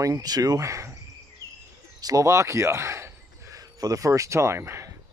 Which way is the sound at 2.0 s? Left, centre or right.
Right.